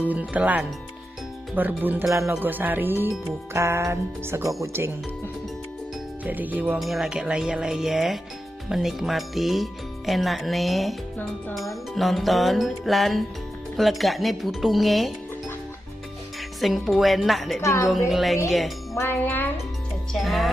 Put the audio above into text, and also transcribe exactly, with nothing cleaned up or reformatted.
Buntelan. Berbuntelan Nogosari bukan sego kucing. Jadi ki wonge lagi leye-leye menikmati enakne nonton nonton lan legakne butunge sing puenak nek dinggo nglenggeh. Mangan jajan.